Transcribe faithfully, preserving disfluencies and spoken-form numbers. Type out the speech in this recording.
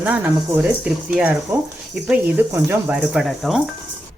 தான் நமக்கு ஒரு திருப்தியாக இருக்கும். இப்போ இது கொஞ்சம் வறுபடட்டும்.